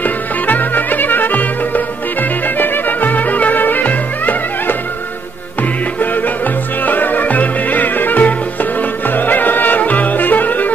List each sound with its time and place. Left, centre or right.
0.0 s music: left